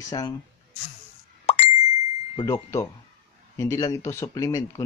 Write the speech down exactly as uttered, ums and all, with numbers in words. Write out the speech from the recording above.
Isang produkto. Hindi lang ito supplement.